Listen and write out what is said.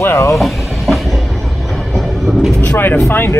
Well, try to find it.